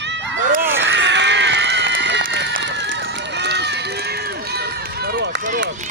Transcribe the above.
Хорош! Хорош, хорош.